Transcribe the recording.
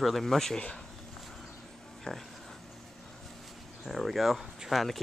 Really mushy. Okay. There we go. Trying to keep